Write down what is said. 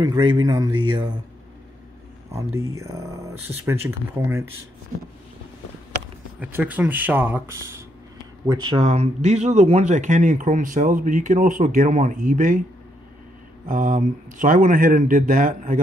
Engraving on the suspension components. I took some shocks, which these are the ones that Candy and Chrome sells, but you can also get them on eBay. So I went ahead and did that. I